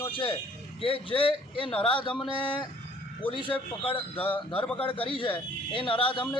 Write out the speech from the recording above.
છે કે જે એ નરાધમને પોલીસે ધરપકડ કરી છે, એ નરાધમને.